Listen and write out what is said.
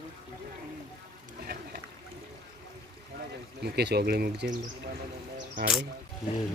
મુકેશ ઓગળી મૂકજે ને આવે.